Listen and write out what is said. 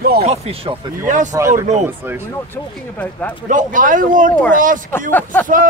Coffee shop if you want a private conversation. We're not talking about that. We're talking about the war. I want to ask you, sir.